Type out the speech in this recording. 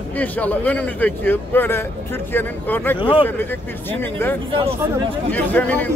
İnşallah önümüzdeki yıl böyle Türkiye'nin örnek gösterilecek bir çiminde, bir zeminin.